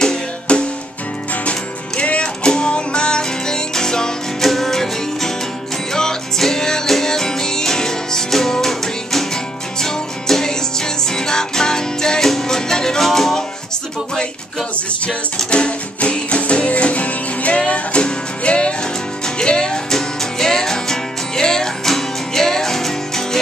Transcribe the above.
Yeah, all my things are dirty. You're telling me a story. Today's just not my day, but let it all slip away, 'cause it's just that easy. Yeah, yeah, yeah, yeah, yeah, yeah.